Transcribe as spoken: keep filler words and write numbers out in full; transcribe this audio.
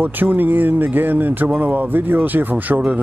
For tuning in again into one of our videos here from Schroeder.